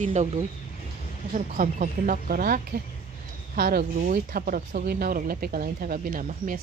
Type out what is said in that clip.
Tin rok rwi. Aswk khom khom khe nok kwrak khe. Ha rok rwi thapa rok sogwi nok rok lepe kalai thaka bini ama.